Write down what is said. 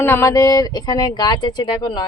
আমাদের এখানে গাছ আছে দেখো।